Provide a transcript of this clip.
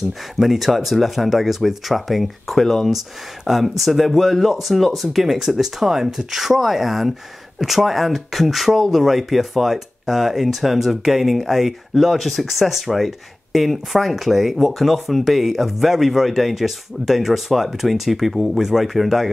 And many types of left-hand daggers with trapping quillons. So there were lots and lots of gimmicks at this time to try and control the rapier fight in terms of gaining a larger success rate in, frankly, what can often be a very, very dangerous, dangerous fight between two people with rapier and dagger.